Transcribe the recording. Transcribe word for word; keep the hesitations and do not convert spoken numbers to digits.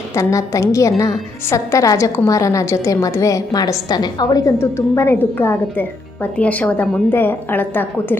ತನ್ನ ತಂಗಿಯನ್ನ ಸತ್ತ ರಾಜಕುಮಾರನ ಜೊತೆ ಮದುವೆ ಮಾಡಿಸ್ತಾನೆ. ಅವಳಿಗಂತೂ ತುಂಬಾನೇ ದುಃಖ ಆಗುತ್ತೆ. ಪತಿಯ ಶವದ ಮುಂದೆ ಅಳತಾ ಕೂತಿರ್.